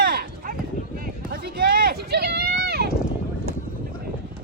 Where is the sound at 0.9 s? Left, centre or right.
Right.